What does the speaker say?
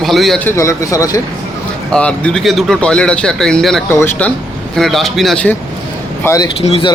ভালোই আছে, জলের প্রেসার আছে। আর দুদিকে দুটো টয়লেট আছে, একটা ইন্ডিয়ান একটা ওয়েস্টার্ন। এখানে ডাস্টবিন আছে, ফায়ার এক্সটিংগুইজার।